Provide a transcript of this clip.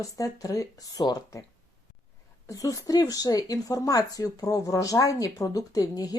Росте три сорти. Зустрівши інформацію про врожайні продуктивні